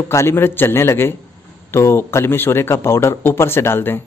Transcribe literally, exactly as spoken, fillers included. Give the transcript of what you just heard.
काली मिर्च जलने लगे तो कलमी शोरे का पाउडर ऊपर से डाल दें।